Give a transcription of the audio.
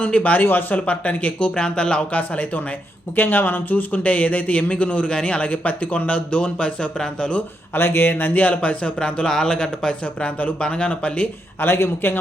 నుండి భారీ వర్షాలు పడటానికి ఎక్కువ ప్రాంతాల్లో అవకాశాలు అయితే ఉన్నాయి. ముఖ్యంగా మనం చూసుకుంటే ఏదైతే ఎమ్మిగనూరు కానీ, అలాగే పత్తికొండ, డోన్ పరిసర ప్రాంతాలు, అలాగే నంద్యాల పరిసర ప్రాంతాలు, ఆళ్లగడ్డ పరిసర ప్రాంతాలు, బనగానపల్లి, అలాగే ముఖ్యంగా